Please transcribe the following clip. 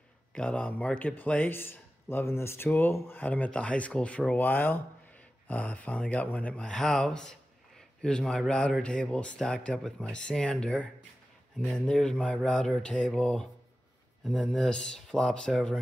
Got on Marketplace, loving this tool. Had them at the high school for a while. Finally got one at my house. Here's my router table stacked up with my sander. And then there's my router table. And then this flops over.